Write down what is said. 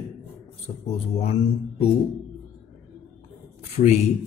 Suppose 1, 2, 3.